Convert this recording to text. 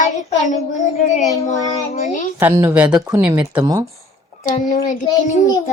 కనుగొందురేమో అని తన్ను వెదకు నిమిత్తము. తన్ను వెదికి నిమిత్తము.